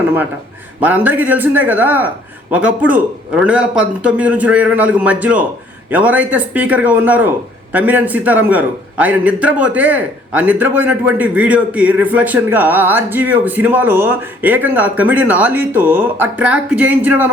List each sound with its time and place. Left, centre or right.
0.8 s a man's voice: centre